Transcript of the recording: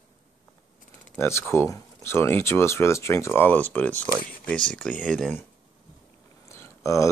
That's cool. So in each of us, we have the strength of all of us, but it's like basically hidden.